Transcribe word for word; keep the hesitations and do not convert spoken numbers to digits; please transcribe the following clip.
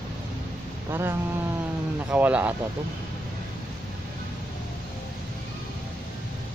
Parang nakawala ata to.